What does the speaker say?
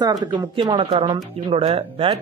ஆகிறதுக்கு முக்கியமான காரணம் இவங்களோட பேட்.